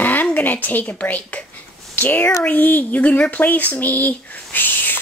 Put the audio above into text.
I'm gonna take a break. Jerry, you can replace me.